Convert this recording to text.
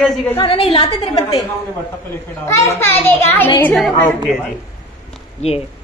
नहीं लाते तेरे पत्ते। नहीं। ओके जी। ये।